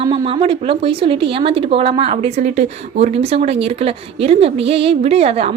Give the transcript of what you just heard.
மாமாடி இப்படிலாம் பொய் சொல்லிட்டு ஏமாத்திட்டு போகலாமா அப்படின்னு சொல்லிட்டு ஒரு நிமிஷம் கூட இங்கே இருக்கல, இருங்க அப்படி ஏன் விடு, அது.